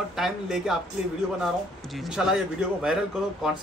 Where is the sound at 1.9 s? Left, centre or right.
Centre.